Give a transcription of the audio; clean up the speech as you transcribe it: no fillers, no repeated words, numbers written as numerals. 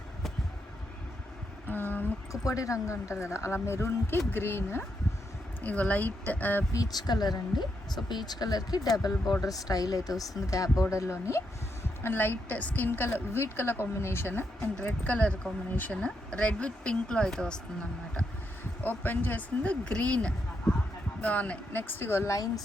ముక్కుపొడి రంగు అంటారు కదా, అలా మెరూన్కి గ్రీన్. ఇగో light peach colour అండి. సో పీచ్ కలర్కి double border style అయితే వస్తుంది gap బార్డర్లోని. And light skin colour, wheat colour combination and red colour combination, red with పింక్లో అయితే వస్తుంది అనమాట. ఓపెన్ చేసింది గ్రీన్, బాగున్నాయి. నెక్స్ట్ ఇగో లైన్స్.